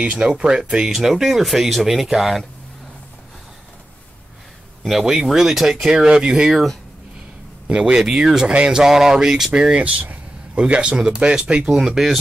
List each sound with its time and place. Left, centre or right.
0.0 s speech: right; by 2.4 s centre
4.8 s speech: centre
6.5 s speech: centre
7.6 s speech: centre
9.8 s a sound: right
10.6 s speech: centre
11.7 s speech: centre